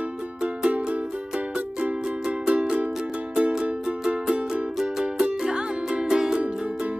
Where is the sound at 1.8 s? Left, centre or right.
Right.